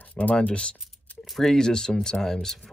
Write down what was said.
My mind just freezes sometimes.